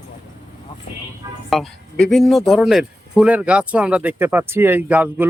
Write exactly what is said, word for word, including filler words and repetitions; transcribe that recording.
বিভিন্ন ধরনের ফুলের গাছও আমরা দেখতে পাচ্ছি। এই গাছগুলো।